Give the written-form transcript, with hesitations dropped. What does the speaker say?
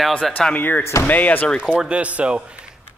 Now's that time of year. It's in May as I record this, so.